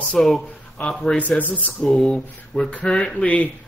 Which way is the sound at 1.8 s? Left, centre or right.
Centre.